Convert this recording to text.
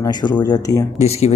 शुरू हो जाती है, जिसकी।